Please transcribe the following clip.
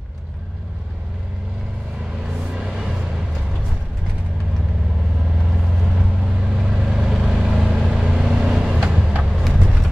(no speech)